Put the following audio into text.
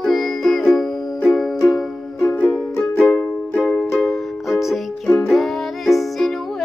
With you. I'll take your medicine away.